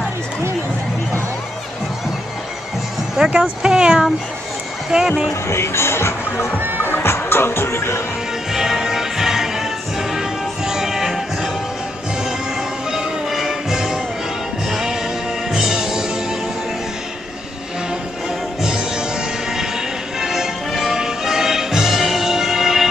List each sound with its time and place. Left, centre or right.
3.3 s speech: centre
5.3 s speech: left
6.6 s music: right
6.9 s music: left
8.5 s music: centre
18.6 s music: centre